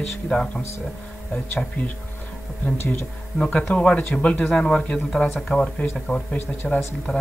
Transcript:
کې دا رقم چاپیږي، پرنټیږي. نو که ته وغواړې چې بل ډیزاین ورکړې، دلته راسه cover page ته. Cover page ته چې راسې، دلته.